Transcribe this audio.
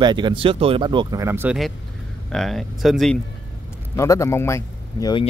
Về chỉ cần xước thôi là bắt buộc phải làm sơn hết. Đấy, sơn zin nó rất là mong manh. Nhiều anh.